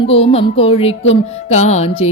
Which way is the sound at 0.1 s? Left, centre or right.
Centre.